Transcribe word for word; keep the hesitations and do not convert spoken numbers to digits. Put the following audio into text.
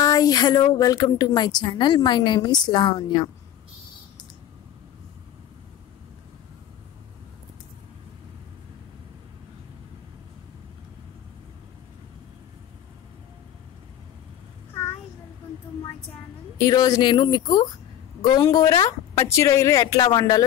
Hi, hello, welcome to my channel. My name is Lavanya. Hi, welcome to my channel. ఈరోజు నేను మీకు గోంగూర పచ్చి రొయ్యలు ఎట్లా వండాలో.